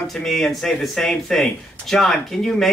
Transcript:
To me and say the same thing. John, can you make